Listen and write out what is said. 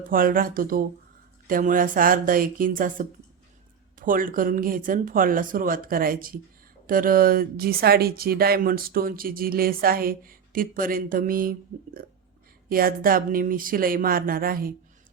Fall राहतो तो, त्यामुळे असं अर्धा एक इंच असं फोल्ड करून घ्यायचं आणि फॉलला सुरुवात करायची. तर जी साडीची डायमंड स्टोनची जी लेस आहे तिथपर्यंत मी याच दाबने मी शिलाई मारणार आहे.